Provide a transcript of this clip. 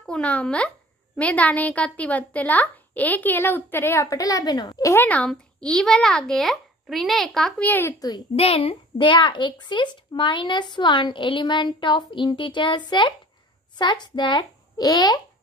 වුණාම මේ ධන එකත් ඉවත් වෙලා a කියලා උත්තරේ අපට ලැබෙනවා. එහෙනම් e වල අගය ඍණ එකක් විය යුතුයි. Then there exists -1 element of integer set such that a.